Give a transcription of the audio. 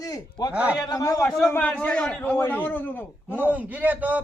કોક કહીએ એટલે મારો વાસો મારશે ગાડી રોવાઈ. હું ઊંઘી રહેતો.